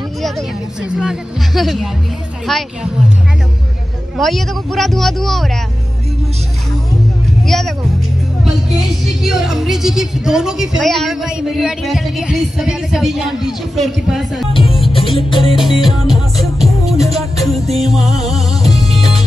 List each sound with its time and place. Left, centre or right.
0.2 s a woman's voice: centre
4.2 s a woman's voice: centre
7.4 s speech: centre
9.2 s a woman's voice: centre
14.5 s music: centre
15.5 s a woman's voice: centre
17.2 s music: centre